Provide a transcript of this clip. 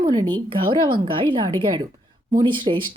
మునిని గౌరవంగా ఇలా అడిగాడు. మునిశ్రేష్ఠ,